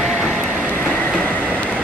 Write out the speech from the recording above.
(no speech)